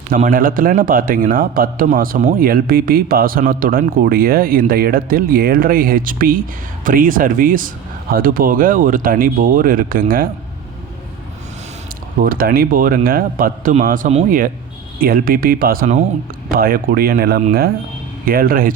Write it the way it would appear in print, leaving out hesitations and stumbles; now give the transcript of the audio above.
நம்ம நிலத்துலன்னு பார்த்தீங்கன்னா 10 மாதமும் எல்பிபி பாசனத்துடன் கூடிய இந்த இடத்தில் 7.5 HP free service, அது போக ஒரு தனி போர் இருக்குங்க. ஒரு தனி போருங்க. 10 மாதமும் எல்பிபி பாசனம் பாயக்கூடிய நிலம்ங்க. 7.5.